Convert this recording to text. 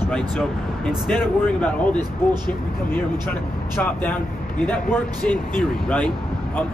Right? So instead of worrying about all this bullshit, we come here and we try to chop down. Yeah, that works in theory, right?